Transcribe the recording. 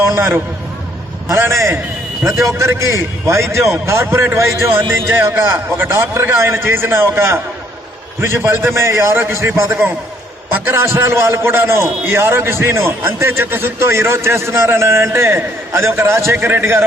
ఉన్నారు. అలానే ప్రతి ఒక్కరికి వైద్యం, కార్పొరేట్ వైద్యం అందించే ఒక డాక్టర్గా ఆయన చేసిన ఒక కృషి ఫలితమే ఈ ఆరోగ్యశ్రీ పథకం. పక్క రాష్ట్రాల వాళ్ళు కూడాను ఈ ఆరోగ్యశ్రీను అంతే చిత్తశుద్ధితో ఈరోజు చేస్తున్నారని అంటే అది ఒక రాజశేఖర రెడ్డి గారు.